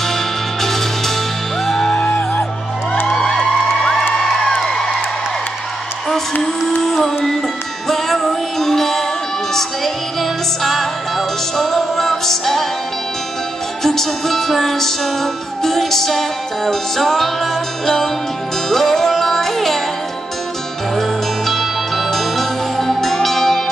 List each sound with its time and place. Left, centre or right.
0.1 s music: centre
2.0 s music: left
3.3 s music: centre
6.8 s music: centre
10.6 s music: centre
13.8 s music: centre
21.5 s music: centre